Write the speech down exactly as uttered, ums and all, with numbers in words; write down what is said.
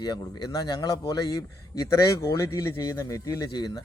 ചെയ്യാൻ കൊടുക്കും. എന്നാൽ ഞങ്ങളെപ്പോലെ ഈ ഇത്രയും ക്വാളിറ്റിയിൽ ചെയ്യുന്ന മെറ്റീരിയൽ ചെയ്യുന്ന.